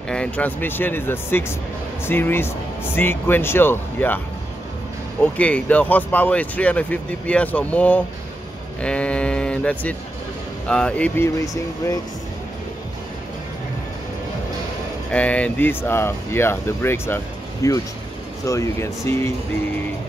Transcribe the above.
And transmission is a 6 series sequential. Yeah. Okay, the horsepower is 350 PS or more, and that's it. AB Racing brakes, and these are, yeah, the brakes are huge, so you can see the